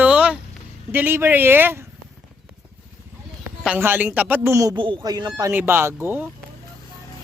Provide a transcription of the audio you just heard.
Delivery. Tanghaling tapat, bumubuo kayo ng panibago.